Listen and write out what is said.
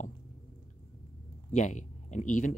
Yea, and even